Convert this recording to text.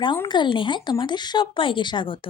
Brown girl নেহায় তোমাদের সবাইকে স্বাগত।